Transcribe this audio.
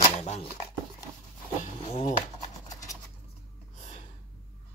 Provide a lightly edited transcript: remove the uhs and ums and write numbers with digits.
อะไรบ้าง โอ้